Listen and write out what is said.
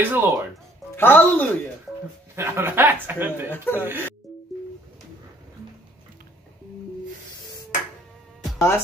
Praise the Lord. Hallelujah. Now that's epic. Last.